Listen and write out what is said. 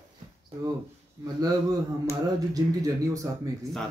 तो मतलब हमारा जो जिम की जर्नी वो साथ में ही थी।